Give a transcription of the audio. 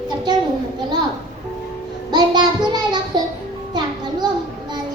กับเจ้าหนูหางกระรอก บรรดาผู้ได้รับเชิญต่างมาร่วมงาน